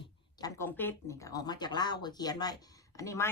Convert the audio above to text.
จารย์กองเพชรนี่ก็ออกมาจากลาว ข้อยเขียนไว้ อันนี้ไม้